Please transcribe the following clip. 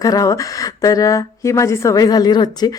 करावं. तर ही माझी सवय झाली रोजची.